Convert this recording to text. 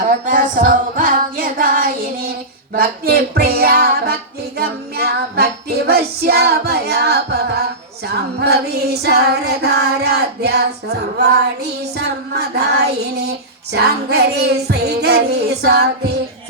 ഭക്ത സൗഭാഗ്യദായിനി ഭക്തിപ്രിയ ഭക്തിഗമ്യ ഭക്തിവശ്യ ഭയാപഹ ശാംഭവി ശാരദാരാധ്യ സർവാണി ശർമ്മദായിനി ശാങ്കരി ശ്രീകരി സ്വാതി.